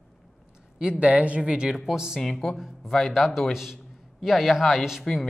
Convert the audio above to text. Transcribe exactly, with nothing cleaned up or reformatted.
E dez dividido por cinco vai dar dois. E aí a raiz primeira.